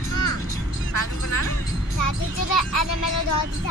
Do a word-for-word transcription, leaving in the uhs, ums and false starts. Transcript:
हाँ। पागल बना रहा।